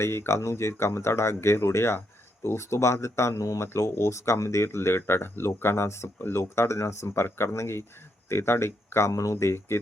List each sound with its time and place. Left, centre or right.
0.0 s speech: left
3.7 s speech: left